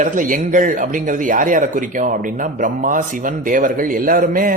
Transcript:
இடத்துல எங்கள் அப்படிங்கிறது யார் யாரை குறிக்கும் அப்படின்னா பிரம்மா, சிவன், தேவர்கள் எல்லாருமே.